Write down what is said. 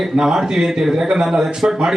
ನಾವು ಮಾಡ್ತೀವಿ ಅಂತ ಹೇಳಿದ್ರೆ, ಯಾಕಂದ್ರೆ ನಾನು ಎಕ್ಸ್ಪೆಕ್ಟ್ ಮಾಡಿ.